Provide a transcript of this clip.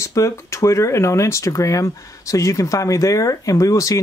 Facebook, Twitter, and on Instagram, so you can find me there, and we will see you.